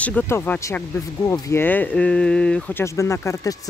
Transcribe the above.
Przygotować jakby w głowie, chociażby na karteczce.